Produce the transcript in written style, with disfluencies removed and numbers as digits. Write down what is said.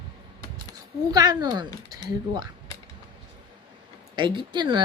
소가는 제일 좋아. 애기 때는.